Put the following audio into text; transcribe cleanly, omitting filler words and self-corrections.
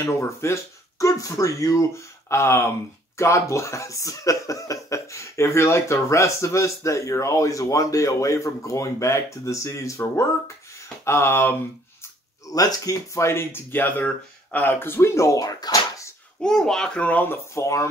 Over fist, good for you. God bless. If you're like the rest of us, that you're always one day away from going back to the cities for work, let's keep fighting together because we know our costs. When we're walking around the farm.